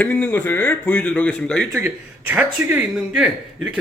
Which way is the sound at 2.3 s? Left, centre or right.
Right.